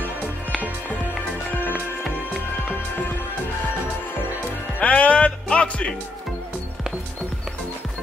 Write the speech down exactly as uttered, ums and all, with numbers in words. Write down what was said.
En actie!